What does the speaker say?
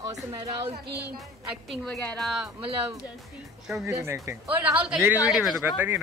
Awesome है। राहुल की acting वगैरह मतलब कब की तूने एक्टिंग? और राहुल का मेरी वीडियो में तो करता नहीं।